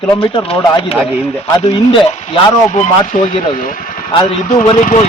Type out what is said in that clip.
Kilometre road ಆಗಿದೆ. ಅದು ಹಿಂದೆ ಯಾರೋ ಒಬ್ಬ ಮಾಡಿಸಿ ಹೋಗಿರೋದು. ಆದ್ರೆ ಇದುವರೆಗೂ.